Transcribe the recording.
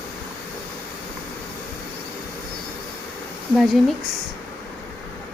भाजी mix.